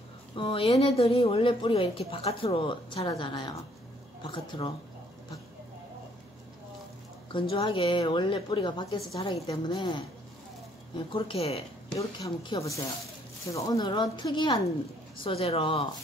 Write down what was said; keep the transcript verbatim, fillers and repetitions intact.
어, 얘네들이 원래 뿌리가 이렇게 바깥으로 자라잖아요. 바깥으로. 바, 건조하게 원래 뿌리가 밖에서 자라기 때문에 예, 그렇게 요렇게 한번 키워보세요. 제가 오늘은 특이한 소재로.